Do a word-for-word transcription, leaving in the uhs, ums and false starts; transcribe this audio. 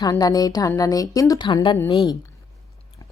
ঠান্ডা নেই, ঠান্ডা নেই, কিন্তু ঠান্ডা নেই।